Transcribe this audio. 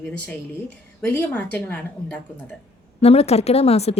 ജീവിതശൈലിയിൽ വലിയ മാറ്റങ്ങളാണ് ഉണ്ടാക്കുന്നത്. നമ്മൾ കർക്കിടക മാസത്തിൽ.